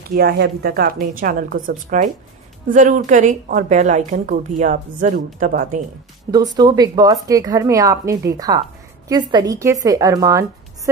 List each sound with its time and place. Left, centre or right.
0.1 s a woman's voice: right
6.3 s speech: centre